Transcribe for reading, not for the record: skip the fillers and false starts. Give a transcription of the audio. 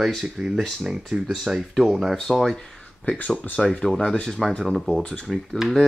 Basically listening to the safe door. Now if Si picks up the safe door, now this is mounted on the board, so it's going to be a